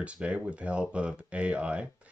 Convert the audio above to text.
Today with the help of AI.